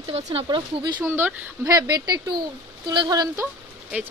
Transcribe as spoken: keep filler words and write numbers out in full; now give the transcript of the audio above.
দেখতে পাচ্ছেন আপনারা, খুবই সুন্দর। ভাইয়া বেডটা একটু তুলে ধরেন তো। এই যে।